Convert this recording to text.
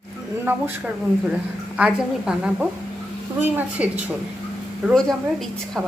নমস্কার বন্ধুরা, আজ আমি বানাবো রুই মাছের ঝোল। রোজ আমরা রিচ খাবার।